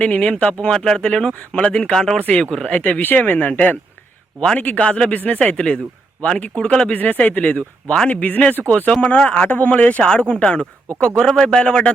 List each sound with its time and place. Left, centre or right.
0.0 s speech: left
0.7 s speech: centre
2.6 s a man's voice: left
4.4 s speech: left
6.9 s a man's voice: left
10.0 s speech: centre